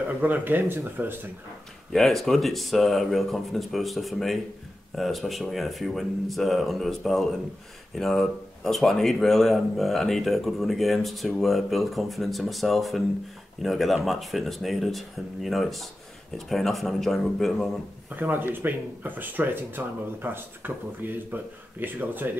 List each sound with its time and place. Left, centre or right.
0.2 s speech: right
1.9 s speech: centre
18.2 s speech: right